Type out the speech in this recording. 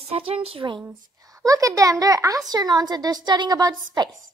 Saturn's rings. Look at them, they're astronauts and they're studying about space.